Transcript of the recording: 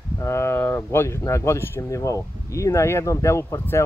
Na godišnjem nivou. I na jednom delu parcele.